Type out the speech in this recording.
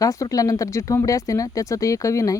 घास तुटल्यानंतर जी ठोंबडी असते ना त्याचं ते एकही नाही.